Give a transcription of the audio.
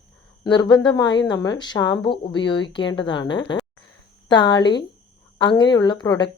നിർബന്ധമായും നമ്മൾ ഷാമ്പു ഉപയോഗിക്കേണ്ടതാണ്. താളി അങ്ങനെയുള്ള പ്രൊഡക്റ്റ്.